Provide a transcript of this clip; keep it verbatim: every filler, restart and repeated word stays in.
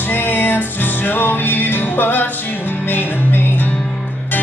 Chance to show you what you mean to me.